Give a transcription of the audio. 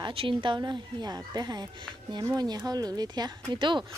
Chuyên tao nó nhà bé hay nhà mua nhà hậu lửa đi theo mi tu.